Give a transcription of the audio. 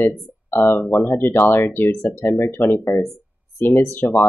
Of $100 due September 21st. See Ms. Siobhan.